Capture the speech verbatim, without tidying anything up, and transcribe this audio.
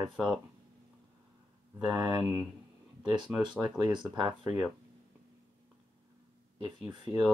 I felt, then this most likely is the path for you. If you feel